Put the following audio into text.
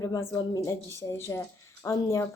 Ma złą minę dzisiaj, że on nie.